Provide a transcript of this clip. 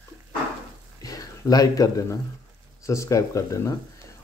Like कर देना, subscribe कर देना।